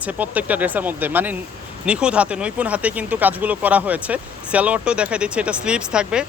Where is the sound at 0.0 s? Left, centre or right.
Centre.